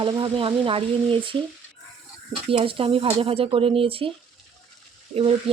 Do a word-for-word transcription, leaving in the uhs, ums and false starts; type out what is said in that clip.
ভালোভাবে আমি নাড়িয়ে নিয়েছি। পেঁয়াজটা আমি ভাজা ভাজা করে নিয়েছি। এবারে।